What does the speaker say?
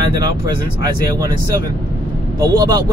In our presence, Isaiah 1:7. But what about